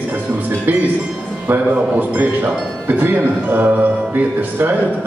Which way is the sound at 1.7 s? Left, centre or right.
Right.